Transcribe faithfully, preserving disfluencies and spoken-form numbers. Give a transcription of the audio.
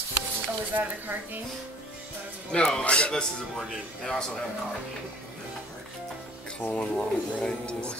Oh, is that a card game? No, I got this is a board game. They also have a card game. Colin Longbright.